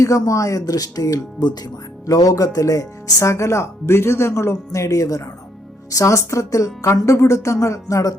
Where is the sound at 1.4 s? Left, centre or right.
Left.